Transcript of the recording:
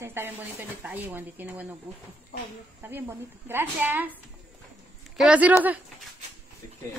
Está bien bonito el detalle, Wendy, tiene buenos gustos. Obvio. Está bien bonito. Gracias. ¿Qué va a decir, José? Es que